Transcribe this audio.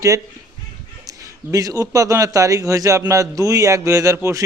বীজ উৎপাদনের তারিখ হয়েছে আপনার 2/1/2025।